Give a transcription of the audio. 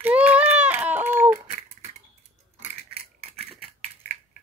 No!